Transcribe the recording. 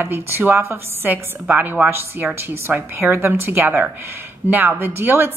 The 2 off of 6 body wash CRT, so I paired them together. Now, the deal